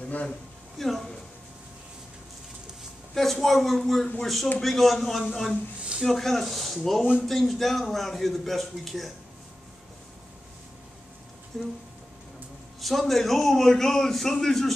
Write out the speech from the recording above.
Amen. You know, that's why we're so big on you know, kind of slowing things down around here the best we can. You know, Sundays, oh my God, Sundays are